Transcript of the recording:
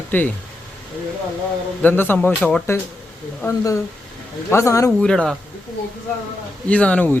ഇതെന്താ സംഭവം? ഷോർട്ട് എന്ത്? ആ സാധനം ഊരടാ, ഈ സാധനം ഊര്.